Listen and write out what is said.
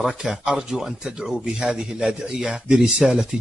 أرجو أن تدعو بهذه الأدعية برسالة.